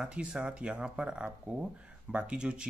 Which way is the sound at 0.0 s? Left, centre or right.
Centre.